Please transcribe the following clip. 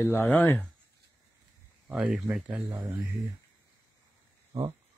Laranja. Olha como é que tá de laranja aí. Ó.